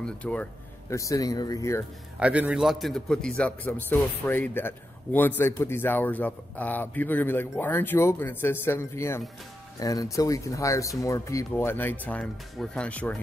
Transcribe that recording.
The door. They're sitting over here. I've been reluctant to put these up because I'm so afraid that once I put these hours up, people are gonna be like, why aren't you open? It says 7 p.m. And until we can hire some more people at nighttime, we're kind of short-handed.